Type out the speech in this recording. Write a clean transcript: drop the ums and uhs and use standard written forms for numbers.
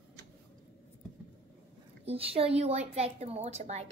You sure you won't break the motorbike?